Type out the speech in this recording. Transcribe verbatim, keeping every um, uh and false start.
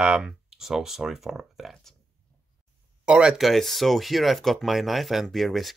Um, so sorry for that. Alright guys, so here I've got my knife and we are basically